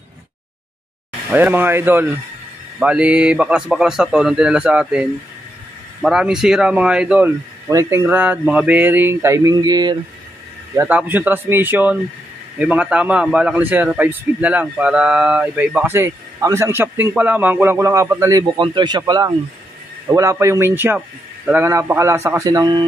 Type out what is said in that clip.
Ayan mga idol. Bali, baklas-baklas na to nung dinala sa atin. Maraming sira mga idol. Connecting rod, mga bearing, timing gear. Kaya tapos yung transmission, may mga tama. Ang balak ni sir, 5 speed na lang para iba-iba kasi. Ang isang shafting pa lamang, kulang-kulang 4,000, counter shaft pa lang. Wala pa yung main shaft. Talaga napakalasa kasi ng